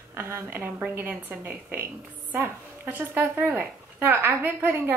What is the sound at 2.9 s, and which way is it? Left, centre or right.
A woman's voice, right.